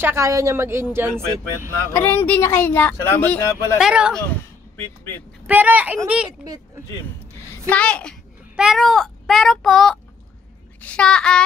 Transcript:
Siya kaya niya mag-Indian sit. Payat na ako. Pero hindi niya kaila. Salamat nga pala pero, sa ano, Fitbit pero hindi, Bit. Gym. Pero po, siya.